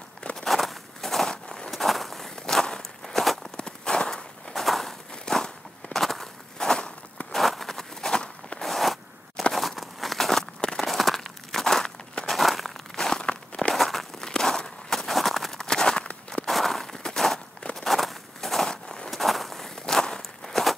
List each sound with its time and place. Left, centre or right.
0.4 s walk: centre
1.3 s a sound: centre
1.7 s walk: centre
3.5 s walk: centre
5.3 s a sound: centre
5.9 s walk: centre
7.3 s a sound: centre
12.3 s crumpling: centre
12.9 s walk: centre
13.7 s a sound: centre
15.6 s walk: centre
16.4 s walk: centre
19.0 s walk: centre